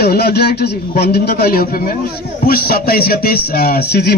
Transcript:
हो? ल डाइरेक्टर भनिदिनु त, कहिले हो प्रिमियर? पुस 27 गते सिजी।